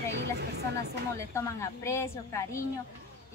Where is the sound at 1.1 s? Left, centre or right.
Centre.